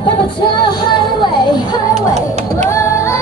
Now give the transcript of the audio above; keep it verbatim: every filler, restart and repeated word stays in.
밟아줘 highway highway.